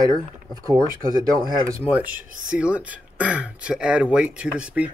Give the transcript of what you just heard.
Lighter, of course, because it don't have as much sealant to add weight to the speed.